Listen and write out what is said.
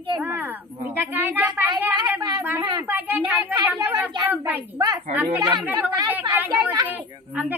हा, बीजा काय नाही पाहिजे, आमच्या बाथरूम पाहिजे, खाडीवर जाम पाहिजे. बस. खाडीवर जाम. आमच्या काय पाहिजे नाही. आमच्या.